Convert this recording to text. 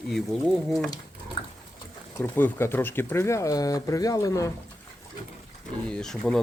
І вологу. Кропивка трошки прив'ялена, і щоб вона